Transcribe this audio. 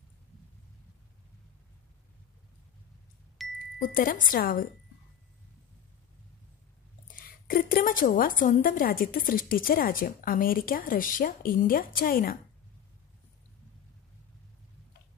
ഉത്തരം സ്രാവ്. കൃത്രിമ ചൊവ്വ സ്വന്തം രാജ്യത്ത് സൃഷ്ടിച്ച രാജ്യം? America, Russia, India, China.